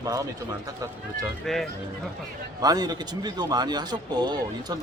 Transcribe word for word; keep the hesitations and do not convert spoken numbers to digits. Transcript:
마음이 좀 안타깝고 그렇죠. 네. 네. 많이 이렇게 준비도 많이 하셨고 인천도.